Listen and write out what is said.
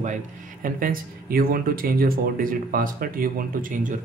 And friends, you want to change your 4-digit password, you want to change your